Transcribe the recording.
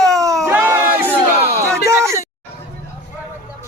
জয়।